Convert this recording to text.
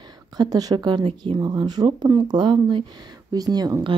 Қатты шикарный киім алған жоқпын, главный өзіне ыңғайлы.